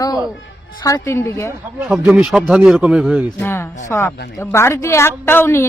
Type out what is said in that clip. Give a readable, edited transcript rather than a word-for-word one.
3.5 বিঘে। সব জমি সব ধানই এরকম হয়ে গেছে। হ্যাঁ, সব বাড়িতে একটাও নেই।